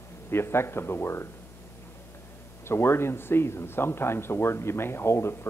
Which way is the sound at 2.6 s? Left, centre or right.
Left.